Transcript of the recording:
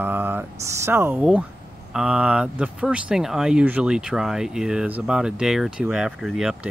The first thing I usually try is about a day or two after the update.